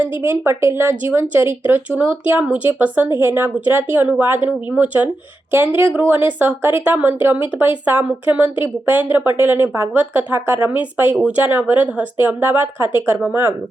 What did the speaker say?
આનંદીબેન પટેલના જીવન ચરિત્ર "ચુનૌતિયાં મુઝે પસંદ હૈ"ના ગુજરાતી અનુવાદનું વિમોચન કેન્દ્રીય ગૃહ અને સહકારિતા મંત્રી અમિતભાઈ શાહ, મુખ્યમંત્રી ભૂપેન્દ્ર પટેલ અને ભાગવત કથાકાર રમેશભાઈ ઓઝાના વરદ હસ્તે અમદાવાદ ખાતે કરવામાં આવ્યું.